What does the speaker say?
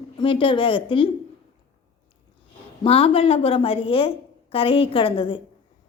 Metre வேகத்தில் மாமல்லபுரம் அருகே கரையை கடந்தது.